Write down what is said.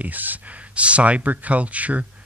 Cyberculture,